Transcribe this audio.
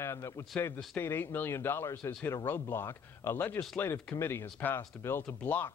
That would save the state $8 million has hit a roadblock. A legislative committee has passed a bill to block